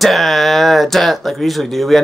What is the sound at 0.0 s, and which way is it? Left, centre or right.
Speech, centre.